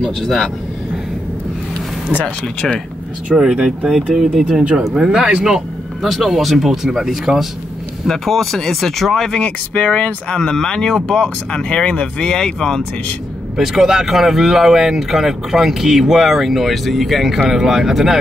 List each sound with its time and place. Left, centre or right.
0.0 s speech: centre
2.2 s speech: centre
3.3 s speech: centre
3.9 s speech: centre
5.0 s speech: centre
8.1 s speech: centre
9.3 s speech: left
13.6 s speech: centre